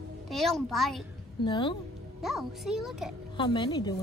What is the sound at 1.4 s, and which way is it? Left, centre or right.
Speech, centre.